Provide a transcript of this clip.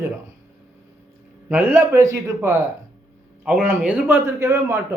நல்லா பேசிகிட்டு இருப்பா, அவங்கள நம்ம எதிர்பார்த்துருக்கவே மாட்டோம்.